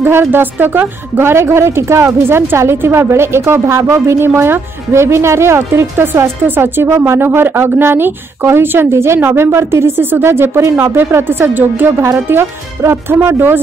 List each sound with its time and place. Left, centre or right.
0.0 s speech: right